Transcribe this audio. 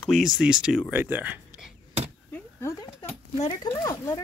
Squeeze these two right there. Oh, there you go. Let her come out. Let her.